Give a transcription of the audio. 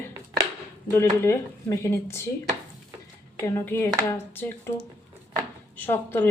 ডলে ডলে মেখে নিচ্ছি, কেন কি এটা হচ্ছে একটু শক্ত।